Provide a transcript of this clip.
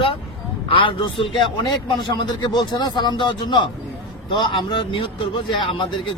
আর রসুলকে অনেক মানুষ আমাদেরকে বলছে না সালাম দেওয়ার জন্য, তো আমরা নিয়ত করব যে আমাদেরকে।